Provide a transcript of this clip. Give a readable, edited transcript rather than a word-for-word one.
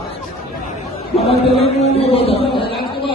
మన తెలంగాణ.